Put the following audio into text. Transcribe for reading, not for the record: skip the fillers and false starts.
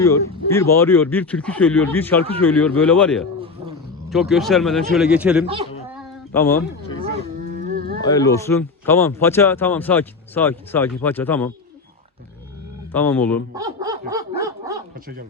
Bir bağırıyor, bir türkü söylüyor, bir şarkı söylüyor. Böyle var ya. Çok göstermeden şöyle geçelim. Tamam. Hayırlı olsun. Tamam paça, tamam, sakin. Sakin, sakin paça, tamam. Tamam oğlum. Paça gel.